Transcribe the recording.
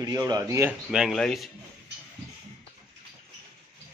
चिड़िया उड़ा दी है बैंगलाइज।